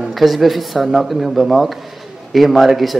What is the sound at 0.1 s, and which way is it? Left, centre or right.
A man's voice, centre.